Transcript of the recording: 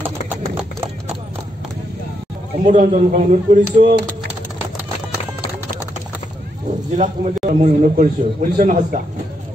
সম্বোধন জনাবলৈ অনুৰোধ কৰিছোঁ। জিলা কমিটিৰ মই অনুৰোধ কৰিছোঁ। উইলচন হাঁসদা।